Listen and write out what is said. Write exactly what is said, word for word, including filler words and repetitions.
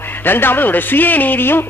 இரண்டாவது உன்னுடைய சுய நீதியும்.